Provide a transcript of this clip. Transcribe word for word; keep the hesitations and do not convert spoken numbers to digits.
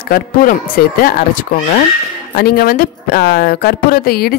கற்பூரம் சேர்த்து அரைச்சிக்கோங்க. நீங்கள் வந்து கற்பூரத்தை இடி.